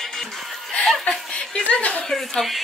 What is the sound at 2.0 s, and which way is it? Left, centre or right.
Speech, centre.